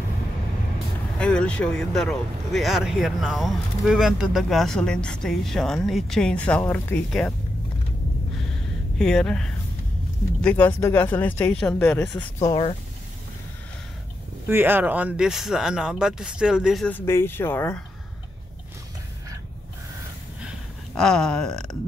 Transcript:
I will show you the road. We are here now. We went to the gasoline station. It changed our ticket here because the gasoline station there is a store. We are on this, but still this is Bayshore.